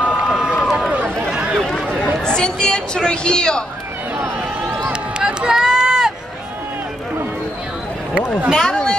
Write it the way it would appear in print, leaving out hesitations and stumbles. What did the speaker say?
Cynthia Trujillo. Go Trev! Madeline.